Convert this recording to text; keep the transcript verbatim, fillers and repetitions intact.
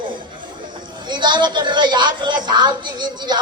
ನಿಧಾನ ಕಡ್ರ ಯಾಕಲ್ಲ ಶಾಂತಿ ಗೀಂತಿ.